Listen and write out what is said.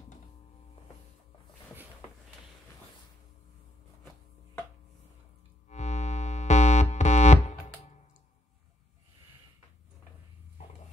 (no speech)